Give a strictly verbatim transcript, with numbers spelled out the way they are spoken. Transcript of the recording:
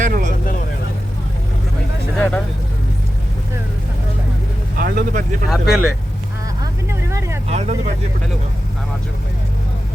ആളിനൊന്ന് പരിചയപ്പെടുത്തി. ഹാപ്പി അല്ലേ? ആ, പിന്നെ ഒരുപാട് ഹാപ്പി. ആളിനൊന്ന് പരിചയപ്പെടുത്തോ. Hello, I'm Arjun.